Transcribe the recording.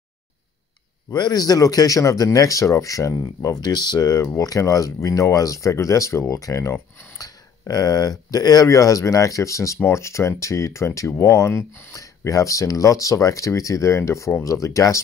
Where is the location of the next eruption of this volcano, as we know as Fagradalsfjall volcano? The area has been active since March 2021. We have seen lots of activity there in the forms of the gas